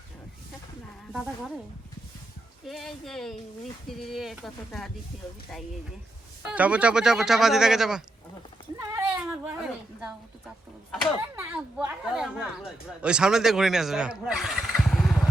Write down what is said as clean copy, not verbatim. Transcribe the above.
দাদা ঘরে। এই যে মিস্ত্রি রে কত টাকা দিতে হবে, তাই এই যে। চাপো চাপো চাপো চাপা, দিদাকে চাপা। না রে, আমার বাবারে। যাও একটু চাপতে বলছি। না, বাবারে আমার। ওই সামনে দিয়ে ঘুরে নিয়ে আসো, যাও।